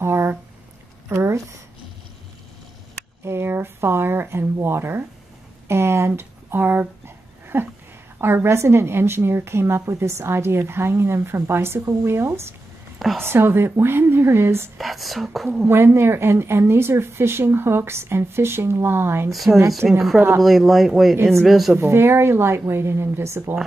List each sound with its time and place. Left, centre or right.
0.0 s a sound: right
1.0 s speech: right
3.3 s a woman's voice: right
14.8 s speech: centre
15.6 s a woman's voice: right
19.3 s speech: centre
21.7 s a woman's voice: right